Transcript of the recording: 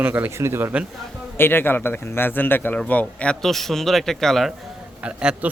কোনো কালেকশন নিতে পারবেন। এইটার কালারটা দেখেন, magenta colour, wow, এত সুন্দর একটা কালার আর এত।